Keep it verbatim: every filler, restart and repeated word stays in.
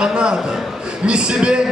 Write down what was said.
Надо. Ни себе.